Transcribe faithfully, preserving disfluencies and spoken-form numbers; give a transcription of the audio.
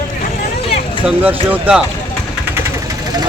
संघर्ष योद्धा.